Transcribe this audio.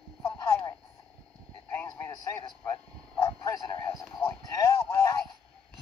From pirates. It pains me to say this, but our prisoner has a point. Yeah, well.